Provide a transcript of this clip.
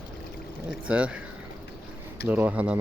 І це дорога на